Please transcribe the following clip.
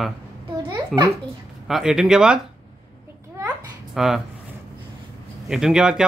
हाँ, 18 के बाद? हाँ, 18 के बाद क्या?